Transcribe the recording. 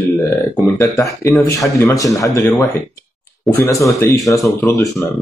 الكومنتات تحت ان مفيش حد بي mention لحد غير واحد، وفي ناس ما بتلاقيش، في ناس ما بتردش.